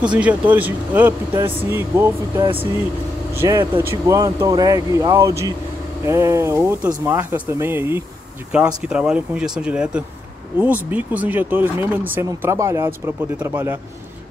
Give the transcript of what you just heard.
Os injetores de Up TSI, Golf TSI, Jetta, Tiguan, Touareg, Audi, outras marcas também aí de carros que trabalham com injeção direta. Os bicos injetores mesmo sendo trabalhados para poder trabalhar.